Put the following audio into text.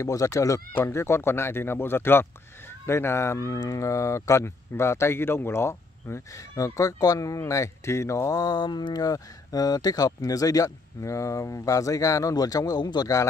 Bộ giật trợ lực, còn cái con còn lại thì là bộ giật thường. Đây là cần và tay ghi đông của nó. Cái con này thì nó tích hợp dây điện và dây ga nó luồn trong cái ống ruột gà.